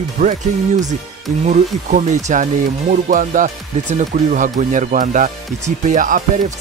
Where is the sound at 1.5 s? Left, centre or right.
Right.